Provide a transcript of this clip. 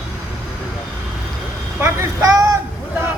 Pakistan.